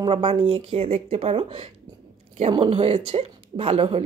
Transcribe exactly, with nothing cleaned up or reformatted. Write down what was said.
তোমরা বানিয়ে খেয়ে দেখতে পারো কেমন হয়েছে, ভালো হলে।